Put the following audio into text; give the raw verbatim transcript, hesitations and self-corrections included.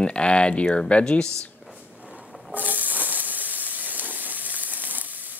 Add your veggies.